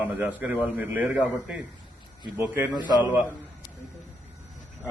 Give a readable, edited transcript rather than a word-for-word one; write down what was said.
Jos గారు ఇవాళ మీరు లేరు కాబట్టి ఈ బొకేను సాల్వా.